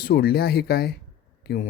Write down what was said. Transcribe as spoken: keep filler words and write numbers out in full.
सोडले आहे काय? किंवा.